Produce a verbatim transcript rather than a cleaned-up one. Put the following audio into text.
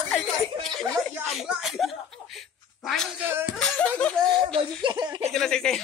Banyu sih, banyu sih. Iki lho sing.